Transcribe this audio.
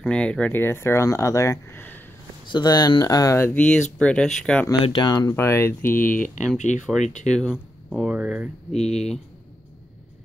Grenade ready to throw on the other. So then these British got mowed down by the MG42 or the